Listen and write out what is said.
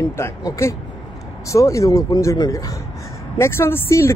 Time. Okay, so இது உங்களுக்கு புரிஞ்சுக்கணும்னு நினைக்கிறேன். நெக்ஸ்ட் வந்து சீல்டு.